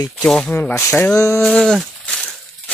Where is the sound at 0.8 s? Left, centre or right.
Left.